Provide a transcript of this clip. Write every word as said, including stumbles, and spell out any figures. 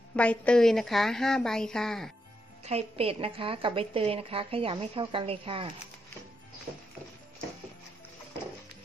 ใบเตยนะคะห้าใบค่ะ ไข่เป็ดนะคะกับใบเตยนะคะขยำให้เข้ากันเลยค่ะ